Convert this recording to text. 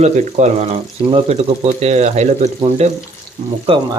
పెట్టుకోవాలి మనం. సిమ్లో పెట్టుకోకపోతే, హైలో పెట్టుకుంటే ముక్క.